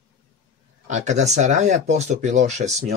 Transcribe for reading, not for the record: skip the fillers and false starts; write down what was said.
A kada Saraja postupi loše s njom,